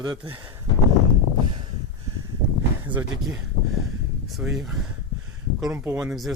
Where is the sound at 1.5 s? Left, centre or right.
Centre.